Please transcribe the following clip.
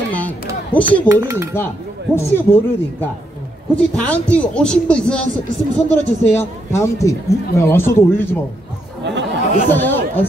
혹시 모르니까 혹시 다음 팀 오신 분 있으면 손 들어주세요. 다음 팀. 야, 왔어도 올리지 마. 있어요?